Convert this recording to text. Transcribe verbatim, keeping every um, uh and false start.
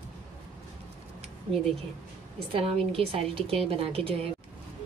ये देखें, इस तरह हम इनकी सारी टिक्कियाँ बना के जो है।